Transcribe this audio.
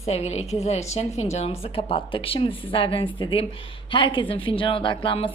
Sevgili ikizler için fincanımızı kapattık. Şimdi sizlerden istediğim herkesin fincana odaklanması.